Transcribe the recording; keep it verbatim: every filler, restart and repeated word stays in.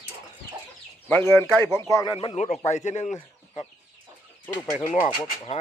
บังเอิญไก่ผมคลองนั้นมันหลุดออกไปที่นึงครับ หลุดออกไปข้างนอกผมหา